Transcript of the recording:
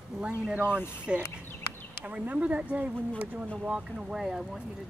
Laying it on thick. And remember that day when you were doing the walking away, I want you to